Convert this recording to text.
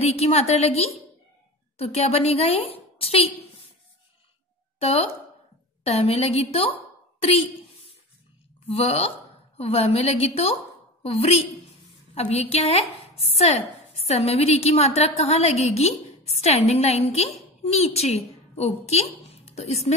री की मात्रा लगी तो क्या बनेगा ये? श्री। त, त में लगी तो त्रि। व, व में लगी तो व्री। अब ये क्या है? स, स में भी री की मात्रा कहाँ लगेगी? स्टैंडिंग लाइन के नीचे। ओके, तो इसमें।